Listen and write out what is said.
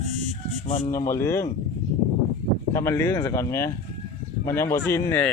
มันยังบ่เลื้อง ถ้ามันเลื้องซะก่อนแหม มันยังบ่สิ้นเด้